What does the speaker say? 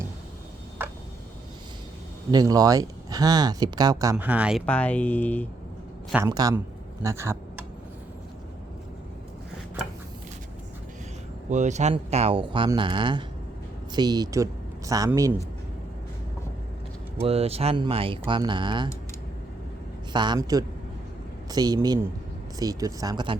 159 กรัมหายไป 3 กรัมนะครับ เวอร์ชั่นเก่าความหนา 4.3 มิล เวอร์ชั่นใหม่ความหนา 3.4 มิล 4.3 กับ